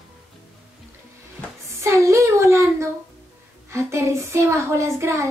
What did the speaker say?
Salí volando, aterricé bajo las gradas.